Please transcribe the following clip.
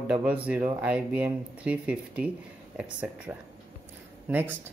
00, IBM 350, etc. Next.